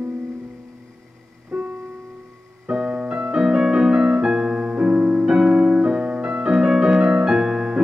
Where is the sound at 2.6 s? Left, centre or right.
Centre.